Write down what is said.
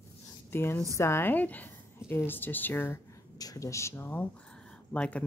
The inside is just your traditional Leica.